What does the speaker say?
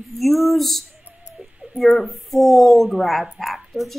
Use your full GrabPack. Don't